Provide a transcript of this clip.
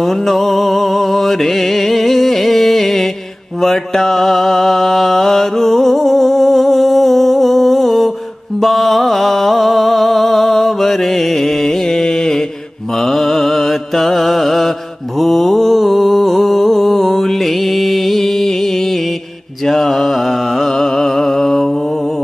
સુનો રે વટારું બાવરે મત ભૂલી જાઓ.